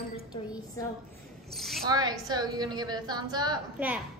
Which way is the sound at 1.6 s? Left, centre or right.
Centre.